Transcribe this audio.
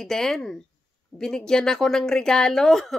Binigyan ako ng regalo.